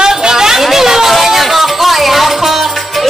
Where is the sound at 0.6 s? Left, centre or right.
Centre.